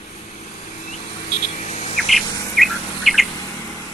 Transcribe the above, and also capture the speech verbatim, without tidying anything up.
(no speech)